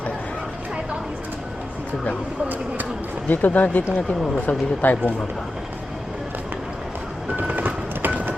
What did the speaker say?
Ito daw. Dito na, dito niya tinuro. So, dito tayo bumaba.